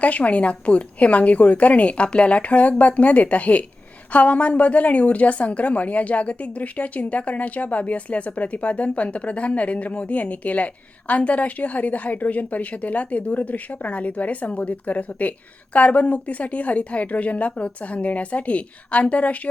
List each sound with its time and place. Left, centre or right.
0.0 s a woman's voice: left